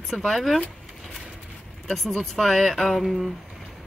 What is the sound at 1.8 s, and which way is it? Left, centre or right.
Speech, centre.